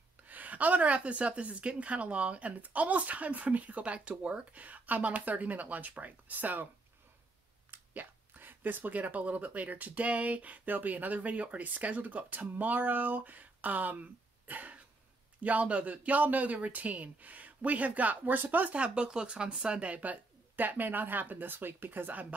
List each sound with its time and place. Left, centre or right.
0.3 s a woman's voice: right
7.7 s speech: right
14.5 s cough: right
15.4 s speech: right
18.8 s speech: centre; by 22.3 s right